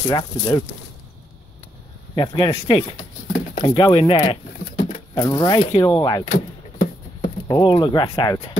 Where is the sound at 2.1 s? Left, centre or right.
Centre.